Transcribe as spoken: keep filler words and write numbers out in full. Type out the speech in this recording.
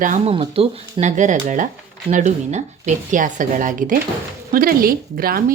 ಗ್ರಾಮ ಮತ್ತು ನಗರಗಳ ನಡುವಿನ ವ್ಯತ್ಯಾಸಗಳಾಗಿದೆ. ಇದರಲ್ಲಿ ಗ್ರಾಮೀಣ.